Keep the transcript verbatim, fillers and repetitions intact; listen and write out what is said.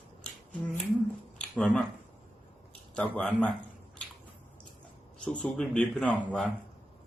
อืมอร่อยมาก ตับหวานมาก สุกๆดิบๆพี่น้องหวาน